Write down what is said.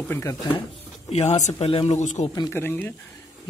Open करते हैं। यहाँ से पहले हम लोग उसको ओपन करेंगे।